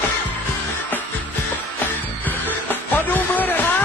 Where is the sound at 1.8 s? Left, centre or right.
Left.